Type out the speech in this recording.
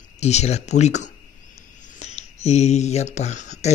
Y se las publico. Y ya pa.